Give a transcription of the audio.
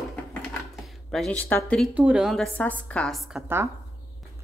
Pra gente tá triturando essas cascas, tá?